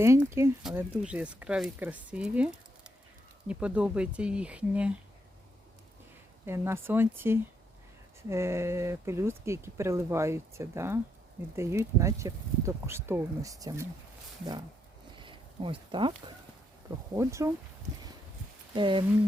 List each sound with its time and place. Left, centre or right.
0.0 s speech: centre
6.4 s speech: centre
15.2 s a sound: right
17.2 s speech: centre
18.7 s speech: centre